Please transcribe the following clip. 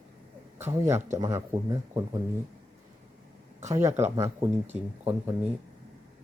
เขาอยากจะมาหาคุณนะคนคนนี้ เขาอยากกลับมาคุณจริงๆ คนคนนี้